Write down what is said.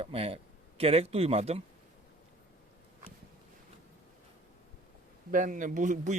Yapmaya gerek duymadım. Ben bu